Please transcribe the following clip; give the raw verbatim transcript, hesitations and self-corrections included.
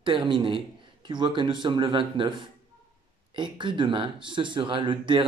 Terminé. Tu vois que nous sommes le vingt-neuf et que demain, ce sera le dernier.